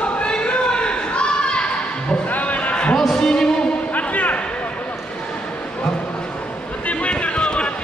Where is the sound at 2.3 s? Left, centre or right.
Left.